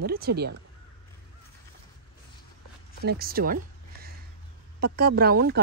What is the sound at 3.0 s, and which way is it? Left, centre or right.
Speech, right.